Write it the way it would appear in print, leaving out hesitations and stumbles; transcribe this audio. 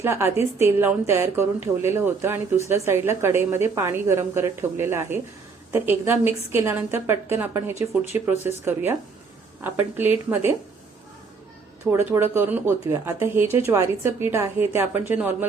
आधीच तेल लावून तयार करून ठेवलेलं होतं आणि दुसऱ्या साईडला कढईमध्ये पाणी गरम करत ठेवलेलं आहे. तर एकदा मिक्स केल्यानंतर पटकन आपण ह्याची पुढची प्रोसेस करूया. आपण प्लेटमध्ये थोडं थोडं करून ओतूया. आता हे जे ज्वारीचं पीठ आहे ते आपण जे नॉर्मल